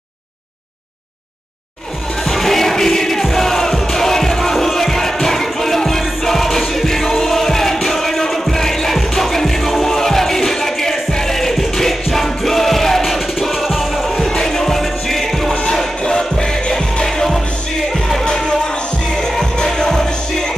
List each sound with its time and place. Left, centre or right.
2.2 s music: centre
14.2 s music: centre
16.0 s music: centre